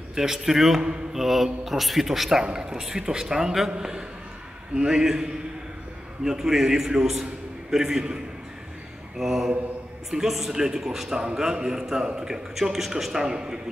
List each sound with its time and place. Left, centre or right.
0.1 s a man's voice: centre
9.2 s a man's voice: centre